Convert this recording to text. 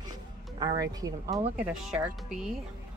R.I.P. them. Oh, look at a shark bee.